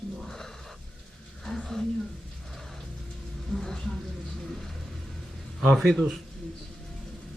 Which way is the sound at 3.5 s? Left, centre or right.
Centre.